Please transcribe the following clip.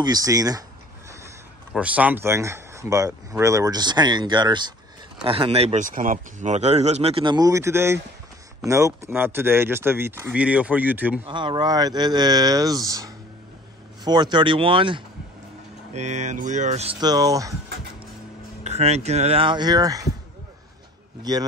Movie scene or something, but really we're just hanging gutters. Neighbors come up and they're like, are you guys making a movie today? Nope, not today, just a video for YouTube. All right, it is 4:31 and we are still cranking it out here, getting